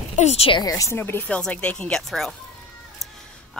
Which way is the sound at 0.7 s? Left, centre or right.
Left.